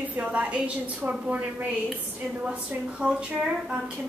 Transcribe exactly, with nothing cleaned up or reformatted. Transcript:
Feel that Asians who are born and raised in the Western culture um, can